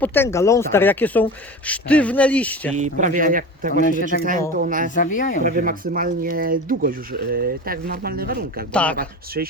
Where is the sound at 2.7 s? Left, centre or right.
Right.